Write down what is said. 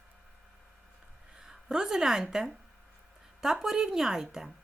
Розгляньте та порівняйте.